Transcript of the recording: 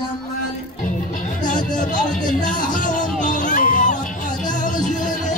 لا برق الله والبر.